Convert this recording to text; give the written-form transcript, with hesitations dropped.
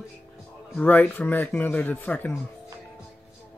right for Mac Miller to fucking.